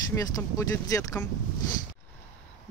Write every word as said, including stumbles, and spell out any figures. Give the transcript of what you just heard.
Место будет деткам.